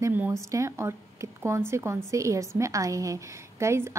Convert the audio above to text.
Most हैं और कौन से कौन से ईयर्स में आए हैं। गाइज।